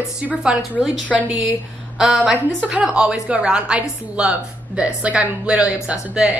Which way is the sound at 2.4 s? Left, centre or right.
Centre.